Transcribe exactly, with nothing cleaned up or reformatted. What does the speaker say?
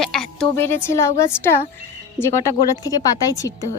এত বেড়েছে লাউ গাছটা যে কটা গোড়ার থেকে পাতাই ছিঁড়তে।